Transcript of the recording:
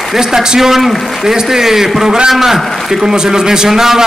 De esta acción, de este programa que, como se los mencionaba,